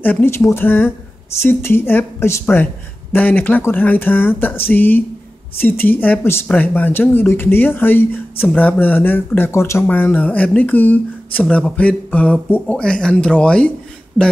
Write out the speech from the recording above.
App នេះឈ្មោះថា City App Express ដែលអ្នកខ្លះគាត់ហៅថា Taxi City App Express។ បាទអញ្ចឹងគឺដូចគ្នាហើយសម្រាប់អ្នកដែលគាត់ចង់បាន app នេះគឺសម្រាប់ប្រភេទប្រើពួក OS Android។